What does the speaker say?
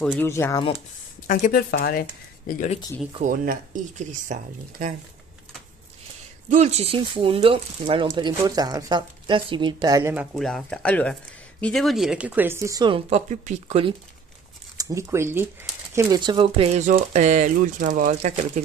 Poi li usiamo anche per fare degli orecchini con i cristalli, ok? Dulcis in fundo, ma non per importanza, la similpelle maculata. Allora, vi devo dire che questi sono un po' più piccoli di quelli che invece avevo preso l'ultima volta che avete